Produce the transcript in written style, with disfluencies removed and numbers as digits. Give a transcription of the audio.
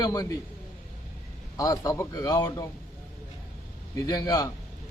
మంది ఆ సభకు కావటం నిజంగా.